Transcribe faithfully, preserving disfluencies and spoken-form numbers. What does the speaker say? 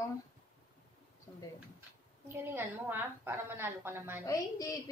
Saan ba yun? Galingan mo ah, para manalo ka naman. Ay, hindi.